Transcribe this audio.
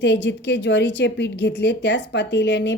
ते जितके ज्वारीचे पीठ घेतले त्याच पातेल्याने.